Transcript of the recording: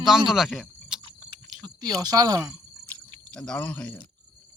দুর্দান্ত লাগে। সত্যি অসাধারণ। দারুণ হয়েছে।